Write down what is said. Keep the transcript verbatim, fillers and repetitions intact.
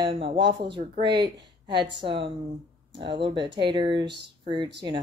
My waffles were great. I had some, a little bit of taters, fruits, you know.